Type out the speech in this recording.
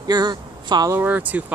Your follower to